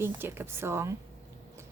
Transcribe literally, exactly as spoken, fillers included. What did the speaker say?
วิ่งเจ็ดกับสอง